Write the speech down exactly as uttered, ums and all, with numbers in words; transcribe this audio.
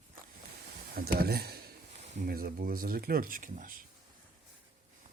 А далі ми забули за жикльорчики наші.